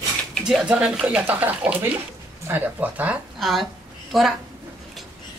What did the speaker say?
जे जरल कहिया तकरा कहबै ना। अरे पता आ तोरा।